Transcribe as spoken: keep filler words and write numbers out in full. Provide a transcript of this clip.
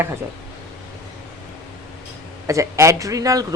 দেখা যায়। আচ্ছা, অ্যাড্রিনাল।